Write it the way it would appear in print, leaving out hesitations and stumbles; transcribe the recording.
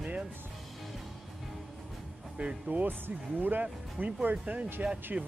Apertou, segura. O importante é ativar.